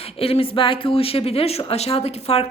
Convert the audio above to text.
Elimiz belki uyuşabilir. Şu aşağıdaki fark.